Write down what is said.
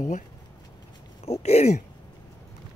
Boy. Go get him.